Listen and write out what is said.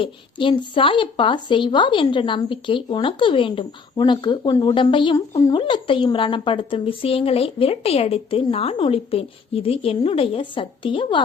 என் சாயப்பா செய்வார் என்ற நம்பிக்கை உனக்கு வேண்டும். உனக்கு உன் உடம்பையும் உன் உள்ளத்தையும் ரணப்படுத்தும் விஷயங்களை விரட்டை அடித்து நான் ஒழிப்பேன். இது என்னுடைய சத்திய.